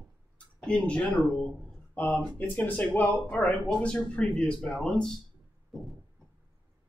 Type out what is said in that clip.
In general, it's going to say, well, all right, what was your previous balance?